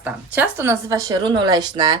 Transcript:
Ciasto nazywa się runo leśne.